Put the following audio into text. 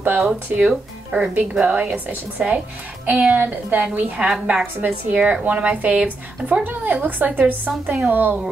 Bow too, or a big bow, I guess I should say. And then we have Maximus here, one of my faves. Unfortunately, it looks like there's something a little